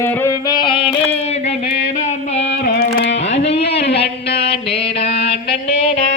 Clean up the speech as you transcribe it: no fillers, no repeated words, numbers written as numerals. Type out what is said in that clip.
நானே கண்ணே நான் மாறவா. ஆசையார் கண்ணா நேனா நன்னே.